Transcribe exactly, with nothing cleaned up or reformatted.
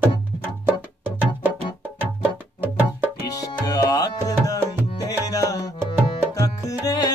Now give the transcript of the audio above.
इश्क आखदा तेरा कक्ख।